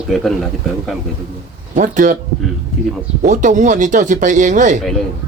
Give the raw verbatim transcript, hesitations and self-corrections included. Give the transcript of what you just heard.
เกิดเพิ่นล่ะสิไปการเกิดเพิ่น วันเกิด อืมที่สิบหก โอ้เจ้างวดนี้เจ้าสิไปเองเลย ไปเลย